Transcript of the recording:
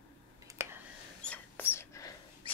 Because it's.